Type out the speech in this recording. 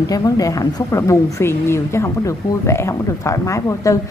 Trên vấn đề hạnh phúc là buồn phiền nhiều chứ không có được vui vẻ, không có được thoải mái vô tư.